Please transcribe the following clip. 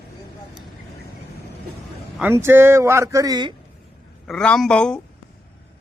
आमचे वारकरी रामभाऊ.